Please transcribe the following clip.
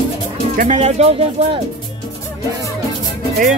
Que me la toquen, pues.